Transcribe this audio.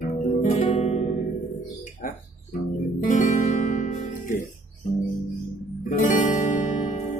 Oke.